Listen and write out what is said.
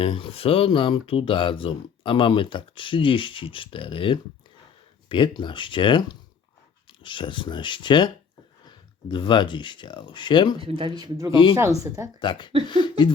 Co nam tu dadzą? A mamy tak 34, 15, 16, 28. Myśmy daliśmy drugą szansę, tak? Tak. I